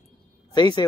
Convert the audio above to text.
सही से।